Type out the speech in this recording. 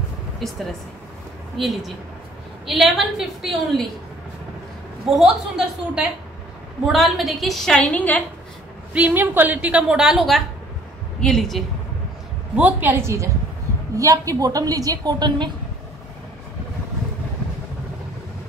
इस तरह से। ये लीजिए 1150 ओनली। बहुत सुंदर सूट है, मोडाल में देखिए शाइनिंग है, प्रीमियम क्वालिटी का मोडाल होगा। ये लीजिए, बहुत प्यारी चीज है। ये आपकी बॉटम लीजिए कॉटन में।